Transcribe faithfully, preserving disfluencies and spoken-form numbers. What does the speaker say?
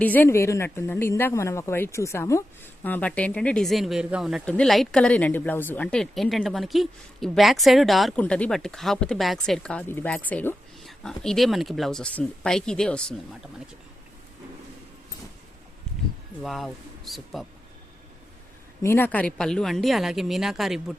Design వేరున్నట్టుందండి. ఇందాక మనం ఒక వైట్ చూసాము, బట్ ఏంటంటే డిజైన్ వేరుగా ఉన్నట్టుంది. Light కలరేనండి blouse. అంటే ఏంటంటే మనకి back side dark ఉంటుంది, బట్ కాకపోతే బ్యాక్ సైడ్ కాదు, ఇది బ్యాక్ సైడ్. ఇదే మనకి బ్లౌజ్ వస్తుంది, పైకి ఇదే వస్తుంది అనమాట మనకి. Wow, super. Meenakari పళ్ళు అండి, అలాగే మీనాకారి బుట్ట.